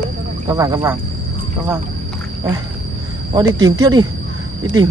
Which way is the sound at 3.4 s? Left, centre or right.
Right.